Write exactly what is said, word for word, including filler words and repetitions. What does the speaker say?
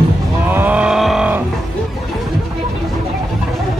Oh.